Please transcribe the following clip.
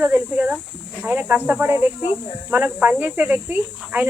తెలుసు కదా, ఆయన కష్టపడే వ్యక్తి, మనకు పనిచేసే వ్యక్తి ఆయన.